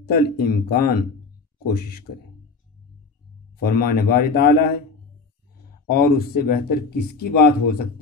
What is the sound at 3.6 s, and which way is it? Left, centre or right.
Speech, left.